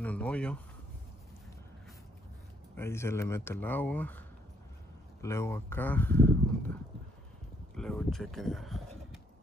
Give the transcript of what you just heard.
Un hoyo. Ahí se le mete el agua. Luego acá. Luego chequen.